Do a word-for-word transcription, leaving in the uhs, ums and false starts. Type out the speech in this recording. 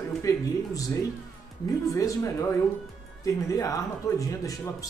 Eu peguei, usei mil vezes melhor. Eu terminei a arma todinha, deixei ela.